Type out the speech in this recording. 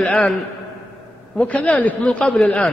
الآن وكذلك من قبل الآن.